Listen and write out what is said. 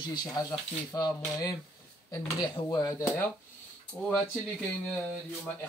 شي حاجة خفيفة. المهم المليح هو هدايا، وهادشي اللي كاين اليوم.